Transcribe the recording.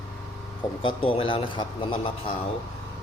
ผมก็ตวงไว้แล้วนะครับ น้ำมันมะพร้าว